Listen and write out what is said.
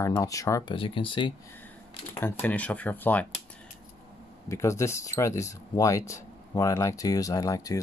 Are not sharp, as you can see, and finish off your fly. Because this thread is white, what I like to use